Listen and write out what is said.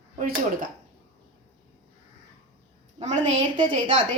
ഒഴിച്ചു കൊടുക്കാം. നമ്മൾ നേരത്തെ ചെയ്ത അതേ